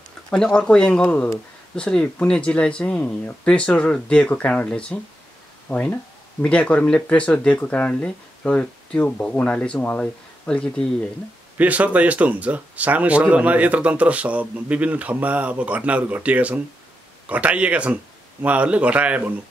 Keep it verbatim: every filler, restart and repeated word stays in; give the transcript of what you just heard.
अनि अर्को एङ्गल जसरी पुण्यजीलाई चाहिँ प्रेसर दिएको कारणले चाहिँ होइन, मिडियाकर्मीले प्रेसर दिएको कारणले र त्यो भएको हुनाले चाहिँ उहाँलाई अलिकति होइन प्रेसर त यस्तो हुन्छ, सामूहिक सन्दर्भमा यत्रतन्त्र विभिन्न ठाउँमा अब घटनाहरू घटिएका छन्, घटाइएका छन्, उहाँहरूले घटाए भन्नु।